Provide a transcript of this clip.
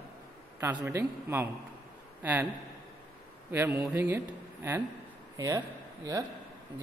transmitting mount, and we are moving it, and here we are.